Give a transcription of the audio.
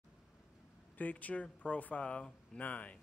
Picture profile 9.